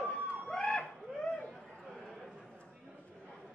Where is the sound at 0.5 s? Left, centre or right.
Centre.